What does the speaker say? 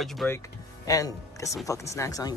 Break and get some fucking snacks. I ain't.